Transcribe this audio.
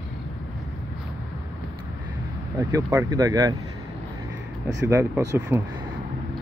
Aqui é o Parque da Gare, na cidade de Passo Fundo.